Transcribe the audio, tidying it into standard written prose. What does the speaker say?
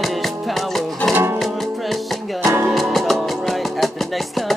British power, oppression, gonna get alright at the next.